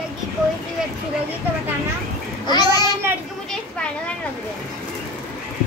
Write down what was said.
लगी, कोई सी भी अच्छी लगी तो बताना। और ये वाले लड़की मुझे स्पाइडरमैन लग रहे हैं।